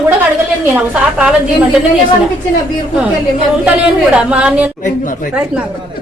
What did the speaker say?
కూడా అడగలేను నేను. ఒకసారి తాళం తీయమంటే తీసిన. నేను ఉంటలేను కూడా మా నేను. రైతు.